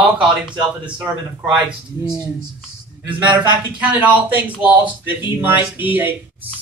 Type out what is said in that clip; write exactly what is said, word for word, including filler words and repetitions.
Paul called himself a servant of Christ. Yes. And as a matter of fact, he counted all things lost that he might be a